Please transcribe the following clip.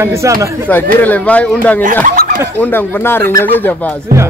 Di sana. Saya kira lebih baik undang ini, undang penarinya saja, Pak. Iya.